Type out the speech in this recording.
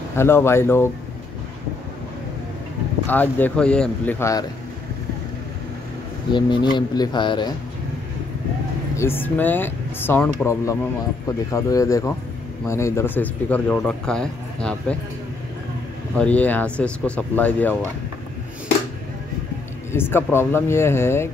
Hello भाई लोग, आज देखो ये एम्पलीफायर है, ये मिनी एम्पलीफायर है। इसमें साउंड प्रॉब्लम है, मैं आपको दिखा दूँ। ये देखो, मैंने इधर से स्पीकर जोड़ रखा है यहाँ पे, और ये यहाँ से इसको सप्लाई दिया हुआ है। इसका प्रॉब्लम ये है।